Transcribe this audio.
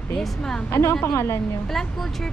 Yes, ma'am. Ano ang pangalan nyo? Plant Culture.